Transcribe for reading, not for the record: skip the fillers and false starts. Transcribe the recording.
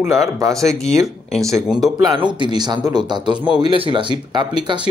Va a seguir en segundo plano utilizando los datos móviles y las aplicaciones.